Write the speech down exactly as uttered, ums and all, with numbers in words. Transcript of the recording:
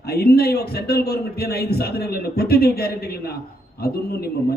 ಇನ್ನ ಇವಾಗ central government ಏನು ಐದು ಸಾಧನೆಗಳನ್ನು ಕೊಟ್ಟಿದ್ದೀವಿ, ಗ್ಯಾರಂಟಿಗಳನ್ನ, ಅದನ್ನು ನಿಮ್ಮ ಮನೆ.